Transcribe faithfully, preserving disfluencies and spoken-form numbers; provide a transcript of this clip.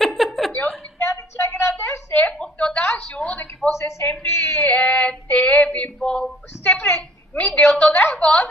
Eu quero te agradecer por toda a ajuda que você sempre é, teve, por, sempre me deu. Tô nervosa.